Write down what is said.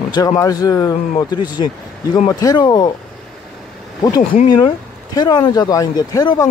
제가 말씀 뭐 드리지, 이건 뭐 테러, 보통 국민을 테러하는 자도 아닌데 테러.